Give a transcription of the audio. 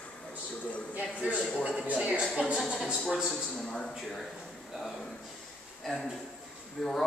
So Yeah, clearly, look at the chair. The sport sits in an armchair. And there were